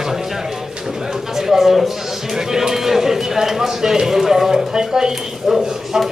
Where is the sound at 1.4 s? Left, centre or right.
Centre.